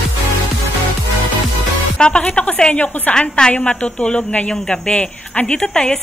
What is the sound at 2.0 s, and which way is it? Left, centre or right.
A woman's voice, centre.